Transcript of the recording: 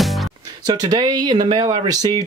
So today in the mail I received